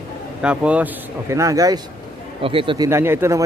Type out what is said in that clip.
Tapos, okay na guys. Okay, ito tindahan niya. Ito naman.